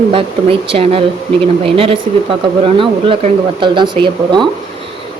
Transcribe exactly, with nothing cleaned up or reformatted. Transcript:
Back to my channel. இன்றைக்கி நம்ம என்ன ரெசிபி பார்க்க போகிறோன்னா, உருளைக்கிழங்கு வத்தல் தான் செய்ய போகிறோம்.